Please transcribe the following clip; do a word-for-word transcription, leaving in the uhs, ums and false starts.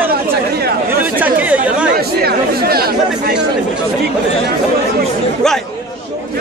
You do taqiyya, you're lying. Let me finish, let me finish. Right.